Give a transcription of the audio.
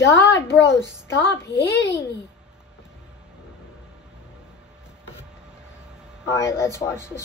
God, bro, stop hitting it. All right, let's watch this.